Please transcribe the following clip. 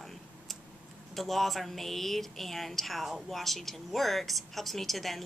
the laws are made and how Washington works helps me to then